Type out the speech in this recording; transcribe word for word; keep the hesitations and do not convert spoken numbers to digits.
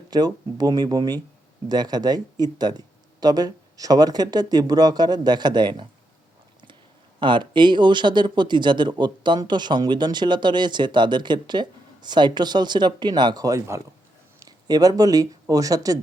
ক্ষেত্রেও বমি বমি দেখা দেয় ইত্যাদি, তবে সবার ক্ষেত্রে তীব্র আকারে দেখা দেয় না। আর এই ঔষধের প্রতি যাদের অত্যন্ত সংবেদনশীলতা রয়েছে তাদের ক্ষেত্রে সাইট্রোসল সিরাপটি না খাওয়াই ভালো। এবার বলি ঔষধটির।